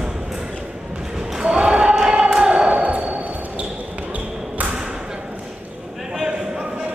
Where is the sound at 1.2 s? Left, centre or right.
Centre.